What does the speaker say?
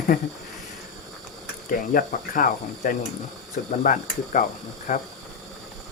แกงยอดผักข้าวของใจหนุ่มสูตรบ้านๆคือเก่านะครับ